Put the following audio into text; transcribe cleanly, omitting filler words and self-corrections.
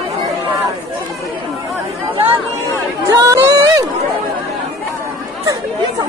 Johnny!